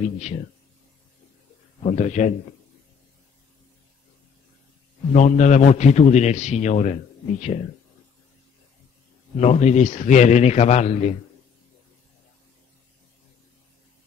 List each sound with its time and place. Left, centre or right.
1.8 s a man's voice: left
5.1 s a man's voice: left
9.4 s a man's voice: left